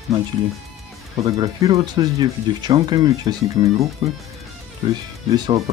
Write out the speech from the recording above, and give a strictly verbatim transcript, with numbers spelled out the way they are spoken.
Начали фотографироваться с дев- девчонками, участниками группы. То есть весело.